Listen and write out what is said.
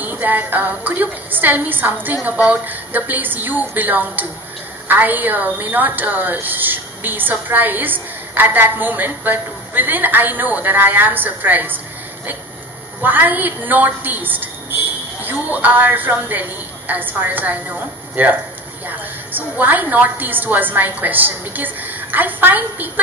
That could you please tell me something about the place you belong to? I may not be surprised at that moment, but within I know that I am surprised. Like, why Northeast? You are from Delhi, as far as I know. Yeah. Yeah. So why Northeast was my question, because I find people